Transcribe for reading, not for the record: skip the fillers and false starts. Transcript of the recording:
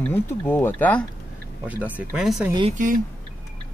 Muito boa, tá? Pode dar sequência, Henrique.